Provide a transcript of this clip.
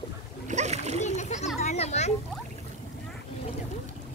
Hindi, nasa kabaan naman.